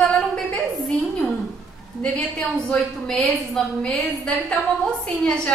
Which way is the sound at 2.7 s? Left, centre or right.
Centre.